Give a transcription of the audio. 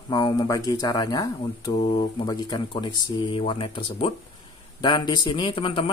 Mau membagi caranya untuk membagikan koneksi warnet tersebut. Dan di sini teman-teman.